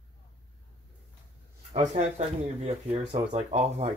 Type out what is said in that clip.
I was kind of expecting you to be up here, so it's like all my